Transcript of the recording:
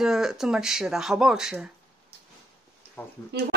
就这么吃的，好不好吃？好吃。你。